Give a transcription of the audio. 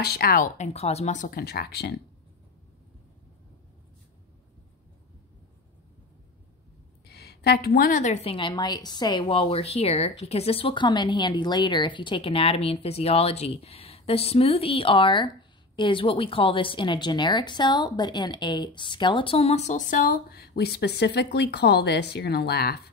Out and cause muscle contraction. In fact, one other thing I might say while we're here, because this will come in handy later if you take anatomy and physiology, the smooth ER is what we call this in a generic cell, but in a skeletal muscle cell, we specifically call this, you're gonna laugh,